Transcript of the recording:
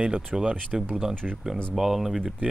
Mail atıyorlar. İşte buradan çocuklarınız bağlanabilir diye.